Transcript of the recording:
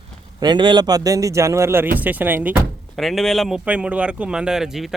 2018 జనవరిలో రిజిస్ట్రేషన్ అయింది. 2033 వరకు మన దగ్గర జీవిత.